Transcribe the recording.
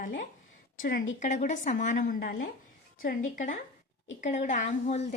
చూడండి, ఇక్కడ కూడా సమానం ఉండాలి. చూడండి, ఇక్కడ కూడా ఆర్మ్ హోల్.